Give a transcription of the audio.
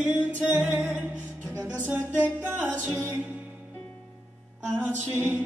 끝에 다가가설 때까지 아직.